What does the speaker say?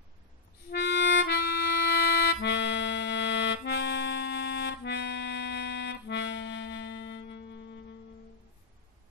(no speech)